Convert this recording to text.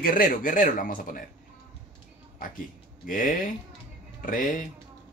Guerrero, Guerrero lo vamos a poner. Aquí. Guerrero.